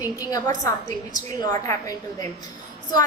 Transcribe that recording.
Thinking about something which will not happen to them. So.